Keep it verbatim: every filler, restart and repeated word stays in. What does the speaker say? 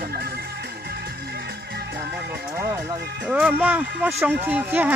Ờ, mua mua xong thì kia.